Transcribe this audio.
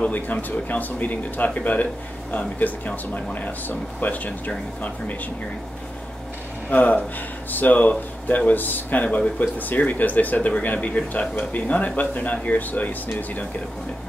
Probably come to a council meeting to talk about it, because the council might want to ask some questions during the confirmation hearing. So that was kind of why we put this here, because they said they were going to be here to talk about being on it, but they're not here, so you snooze, you don't get appointed.